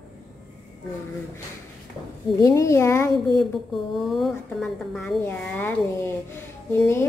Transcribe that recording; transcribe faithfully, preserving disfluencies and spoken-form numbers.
Nah, begini ya ibu-ibuku, teman-teman ya. Nih, ini.